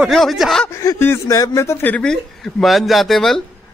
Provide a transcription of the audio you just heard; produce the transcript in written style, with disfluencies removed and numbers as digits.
जा, इस स्नैप में तो फिर भी मान जाते बल।